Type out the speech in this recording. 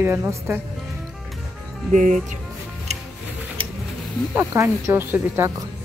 99. Ну, така нічого собі так.